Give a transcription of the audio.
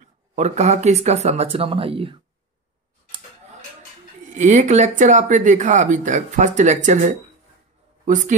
और कहा कि इसका संरचना बनाइए। एक लेक्चर आपने देखा अभी तक, फर्स्ट लेक्चर है, उसके।